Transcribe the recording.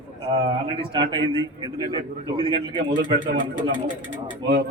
Already start అయింది. ఎందుకంటే 9 గంటలకే మొదలు పెడతాం అనుకున్నాము.